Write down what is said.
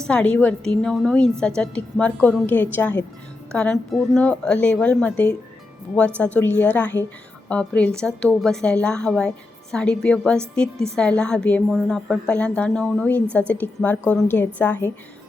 साडीवरती 9-9 इंचाच्या tick mark करून घ्यायचे आहेत, कारण पूर्ण लेवलमध्ये वरचा जो लेअर आहे प्रिलचा तो बसायला हवा आहे. साडी व्यवस्थित दिसायला हवी आहे, म्हणून आपण पहिल्यांदा 9-9 इंचाचे टिकमार्क करून घ्यायचं आहे.